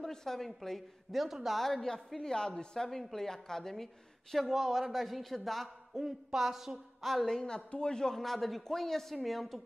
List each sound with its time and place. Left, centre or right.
0.0 s a woman's voice: centre
1.6 s a woman's voice: centre
6.0 s a woman's voice: centre
7.2 s a woman's voice: centre